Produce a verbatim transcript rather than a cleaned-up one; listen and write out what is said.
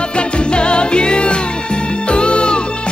I've got to love you. Ooh.